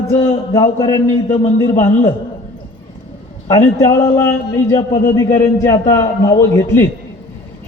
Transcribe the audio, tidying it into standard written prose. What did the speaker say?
गावकऱ्यांनी इथं मंदिर बांधलं आणि त्यावेळेला मी ज्या पदाधिकाऱ्यांची आता नावं घेतली.